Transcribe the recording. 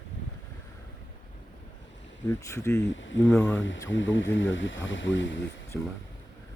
일출이 유명한 정동진역이 바로 보이겠지만.